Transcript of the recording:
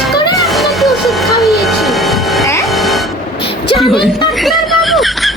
করে আপনাকে ওষুধ খাইয়েছি। হ্যাঁ? জানেন ডাক্তারবাবু।